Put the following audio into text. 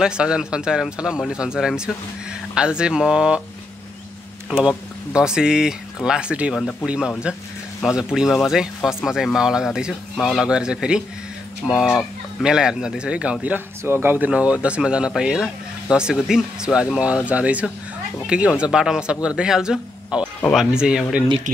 सबैजना सन्चै आराम छ होला, म पनि सन्चै आराम छु। आज चाहिँ म लगभग दसैँ लास्ट डे भन्दा पूर्णिमा हुन्छ। म चाहिँ पूर्णिमामा चाहिँ फर्स्टमा चाहिँ मावला जाँदैछु। मावला गएर चाहिँ फेरि म मेला हेर्न जाँदैछु है गाउँतिर। सो गाउँतिर दसैँमा जान पाइएन दसैँको दिन। सो आज म जाँदैछु। अब के के हुन्छ बाटोमा सब कुरा देखाइहाल्छु। अब हामी चाहिँ यहाँबाट निक्लि।